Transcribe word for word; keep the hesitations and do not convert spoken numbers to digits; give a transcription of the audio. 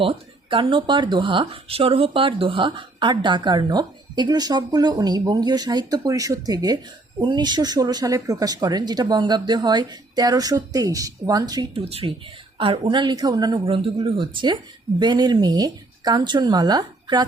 কাহ্নপার দোহা, সরহপার দোহা আর ডাকার্ণব, এগুলো সবগুলো উনি বঙ্গীয় সাহিত্য পরিষদ থেকে উনিশশো ষোলো সালে প্রকাশ করেন, যেটা বঙ্গাব্দে হয় তেরোশো তেইশ, one three two three. আর ওনার লেখা অন্যান্য গ্রন্থগুলো হচ্ছে বেনের মেয়ে, কাঞ্চনমালা।